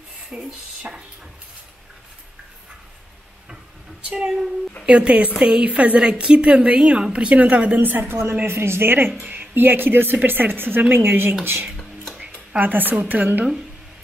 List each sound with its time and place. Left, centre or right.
0.5 s speech: centre
4.0 s a woman's voice: centre
5.7 s a woman's voice: right
8.1 s speech: right
9.2 s speech: right
12.2 s a sound: right
13.1 s speech: right